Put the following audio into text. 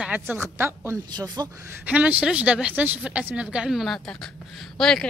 حتى الغدا ونشوفوا. حنا ما نشريوش دابا حتى نشوفوا الاثمنه في كاع المناطق، ولكن.